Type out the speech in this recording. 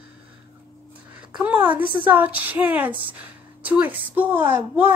Come on, this is our chance to explore what